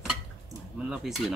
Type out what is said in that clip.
มันเราไปซื้อ